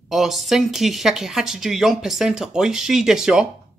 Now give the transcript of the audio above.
お1984%美味しいでしょ。